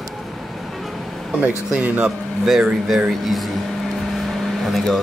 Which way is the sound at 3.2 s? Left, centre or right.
Centre.